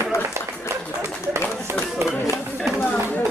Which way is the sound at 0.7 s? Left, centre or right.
Right.